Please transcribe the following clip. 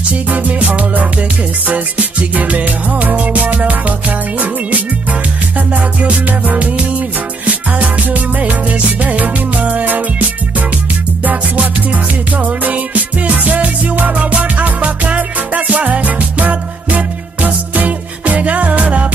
She give me all of the kisses, she give me all one of a kind. And I could never leave, I have to make this baby mine. That's what Tipsy told me. Princess, you are a one of a kind. That's why magnet to stay, they got.